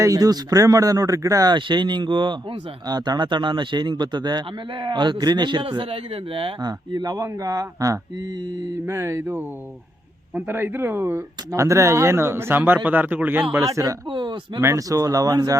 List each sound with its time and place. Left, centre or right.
0.0 s speech: right
1.5 s speech: right
2.8 s speech: right
6.6 s speech: right
8.9 s speech: right
13.6 s speech: right
14.1 s speech: right
14.6 s speech: right